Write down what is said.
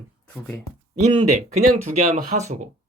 두 개. 인데 그냥 두 개 하면 하수고.